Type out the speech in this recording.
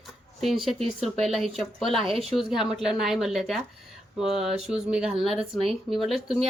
330 रुपयाला ही चप्पल आहे. शूज घ्या म्हटलं, नाही म्हणल्या त्या, शूज मी घालणारच नाही. मी म्हटलं तुम्ही.